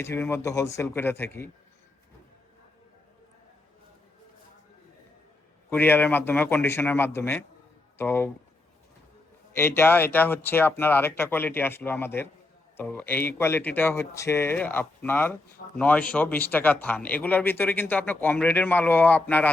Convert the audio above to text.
পৃথিবীর মধ্যে হোলসেল করে থাকি কুরিয়ারের মাধ্যমে, কন্ডিশনের মাধ্যমে। তো এটা হচ্ছে আপনার আরেকটা কোয়ালিটি আসলো আমাদের। তো এই কোয়ালিটিটা হচ্ছে আপনার 920 টাকা থান। এগুলোর ভিতরে কিন্তু আপনার কম রেটের মালও আপনার।